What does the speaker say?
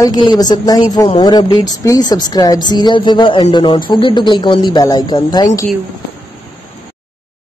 के लिए बस इतना ही। For more updates please subscribe Serial Fever and do not forget to click on the bell icon. Thank you.